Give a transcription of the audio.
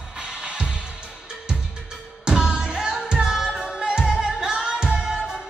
I am not a man, I am a